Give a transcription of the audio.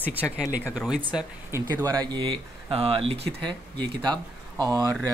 शिक्षक हैं लेखक रोहित सर, इनके द्वारा ये लिखित है ये किताब। और।